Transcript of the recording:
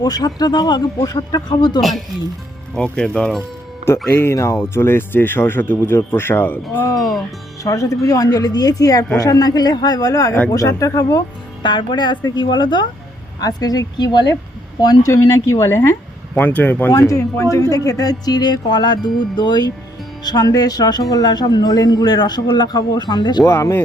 প্রসাদটা দাও আগে, প্রসাদটা খাবো তো নাকি? ওকে দাঁড়াও। তো এই নাও, চলে এসছে সরস্বতী পুজোর প্রসাদ। ও, সরস্বতী পুজো অঞ্জলি দিয়েছি, আর প্রসাদ না খেলে হয় বলো? আগে প্রসাদটা খাবো, তারপরে আজকে কি বলো তো, আজকে সে কি বলে পঞ্চমী না কি বলে? হ্যাঁ, পঞ্চমী। পঞ্চমী। পঞ্চমীতে খেতে হয় চিড়ে, কলা, দুধ, দই, সন্দেশ, রসগোল্লা, সব নলেন গুড়ের রসগোল্লা খাবো, সন্দেশ। ও আমি।